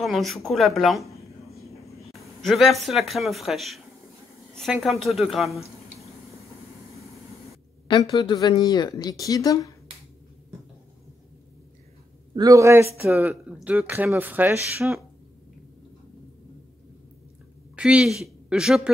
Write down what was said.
Mon chocolat blanc. Je verse la crème fraîche, 52 grammes. Un peu de vanille liquide. Le reste de crème fraîche. Puis je